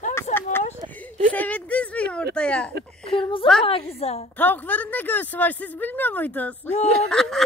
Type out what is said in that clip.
Semoş. Sevindiniz mi yumurtaya? Kırmızı Pakize. Tavukların ne göğsü var siz bilmiyor muydunuz? Yok.